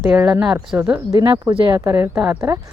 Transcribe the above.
ಎಳ್ಳನ್ನು ಅರ್ಪಿಸೋದು. ದಿನ ಪೂಜೆ ಯಾವ ಥರ ಇರುತ್ತೆ ಆ ಥರ.